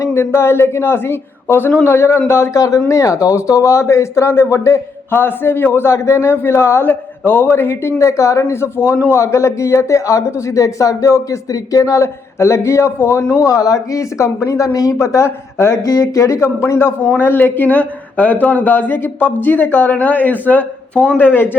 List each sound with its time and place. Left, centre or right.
0.0 s speech: left